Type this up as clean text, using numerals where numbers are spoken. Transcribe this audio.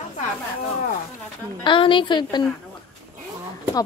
อ้าวนี่คือเป็น